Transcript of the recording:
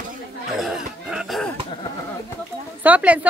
Soplen.